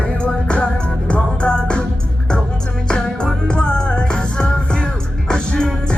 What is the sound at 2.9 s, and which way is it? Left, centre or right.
Music, centre.